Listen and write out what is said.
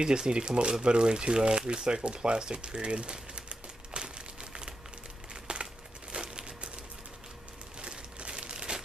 We just need to come up with a better way to recycle plastic, period.